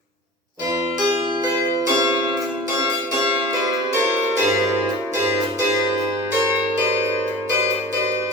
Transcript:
(no speech)